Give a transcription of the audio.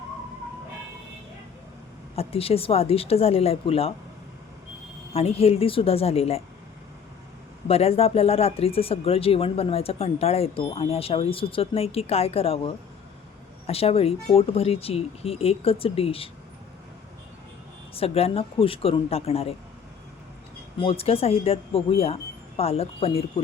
अतिशय स्वादिष्ट झालेला आहे पुलाव आणि हेल्दीसुद्धा झालेला आहे. बऱ्याचदा आपल्याला रात्रीचं सगळं जेवण बनवायचा कंटाळा येतो आणि अशावेळी सुचत नाही की काय करावं. अशावेळी पोटभरीची ही एकच डिश सगळ्यांना खुश करून टाकणार आहे. मोजक्या साहित्यात बघूया पालक पनीर पुलाव.